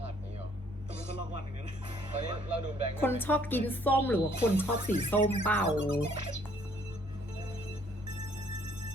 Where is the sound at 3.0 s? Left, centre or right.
Centre.